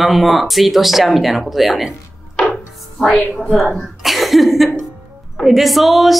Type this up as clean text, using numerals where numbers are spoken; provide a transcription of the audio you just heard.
まんまツイートしちゃうみたいなことだよね。そういうことだな。で、そう。